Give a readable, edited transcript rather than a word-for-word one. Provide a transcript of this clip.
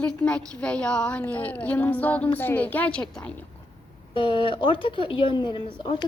Belirtmek veya hani Evet, ondan yanımızda olduğumuz için değil, değil. gerçekten yok. Ortak yönlerimiz, ortak